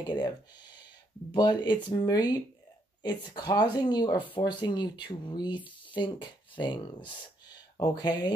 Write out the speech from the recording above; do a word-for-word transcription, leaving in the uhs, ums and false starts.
Negative, but it's it's causing you or forcing you to rethink things, okay?